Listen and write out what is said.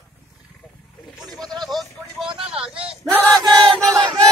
বতৰা ভোজ কৰিব নালাগে। নালাগে, নালাগে।